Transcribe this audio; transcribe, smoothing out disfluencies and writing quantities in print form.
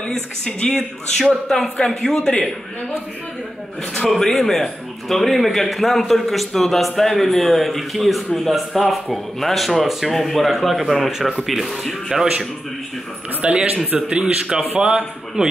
Лиска сидит, чё там в компьютере? В то время как к нам только что доставили икеевскую доставку нашего всего барахла, которое мы вчера купили. Короче, столешница, 3 шкафа, ну,